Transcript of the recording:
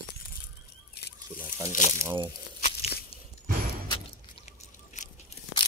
Silakan kalau mau.